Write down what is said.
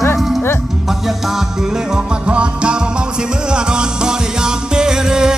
บรรยากาศดีเลยออกมาทอนกาวเมาสิเมื่อนอนบ่ได้ยามเมเร